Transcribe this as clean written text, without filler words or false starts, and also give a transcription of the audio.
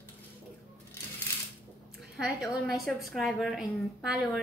Hi to all my subscribers and followers.